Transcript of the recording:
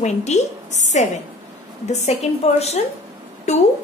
27. The second person 2.